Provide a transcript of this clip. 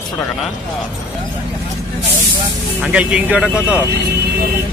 টাকা না? Uncle king জোড়াটা কত?